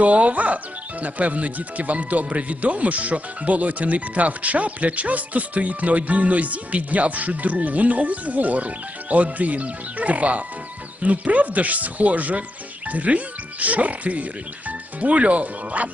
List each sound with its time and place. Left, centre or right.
0.0 s speech: right